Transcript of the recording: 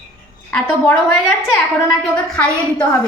এত বড় হয়ে যাচ্ছে, এখনো নাকি ওকে খাইয়ে দিতে হবে।